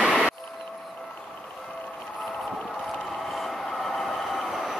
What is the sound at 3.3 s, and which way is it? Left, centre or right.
Train, centre.